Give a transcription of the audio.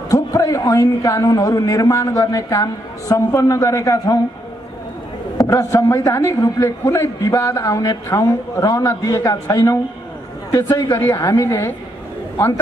थुप्रै ऐन कानुनहरू निर्माण गर्ने काम सम्पन्न गरेका छौँ र संवैधानिक रूपले कुनै विवाद आउने ठाउँ रहन दिएका छैनौँ। त्यसै गरी हामीले।